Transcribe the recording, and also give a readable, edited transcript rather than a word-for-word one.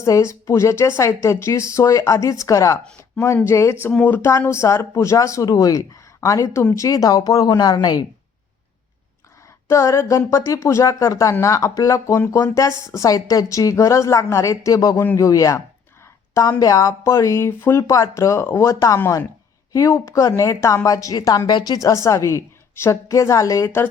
तसेच पूजेच्या साहित्याची सोय आधीच करा, म्हणजेच मुहूर्तानुसार पूजा सुरू होईल आणि तुमची धावपळ होणार नाही. तर गणपती पूजा करताना आपल्याला कोणकोणत्या साहित्याची गरज लागणार आहे ते बघून घेऊया. तांब्या, पळी, फुलपात्र व तामण ही उपकरणे तांब्याचीच असावी. शक्य झाले तर.